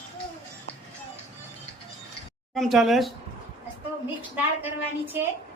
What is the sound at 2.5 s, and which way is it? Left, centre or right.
Speech, centre.